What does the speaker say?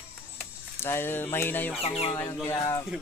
Dahil mahina yung pangwa ngayon kaya.